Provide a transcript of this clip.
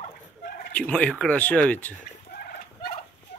Ты моя красавица.